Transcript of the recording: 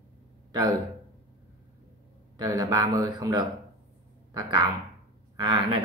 Trừ, trừ là 30 không được. Ta cộng. Này.